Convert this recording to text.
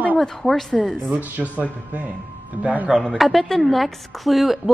Something with horses. It looks just like the thing. The background on the I bet the next clue will